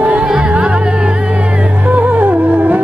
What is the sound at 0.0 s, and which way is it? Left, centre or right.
Music, centre.